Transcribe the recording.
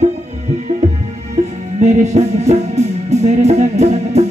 मेरे संग संग, मेरे संग संग।